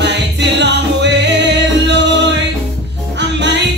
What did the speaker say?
Mighty long way, Lord. A mighty